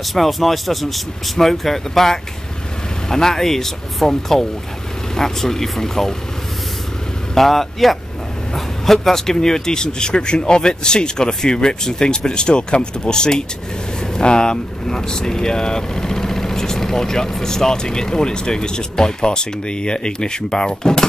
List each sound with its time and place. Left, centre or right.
0.1 s speech: centre
7.3 s speech: centre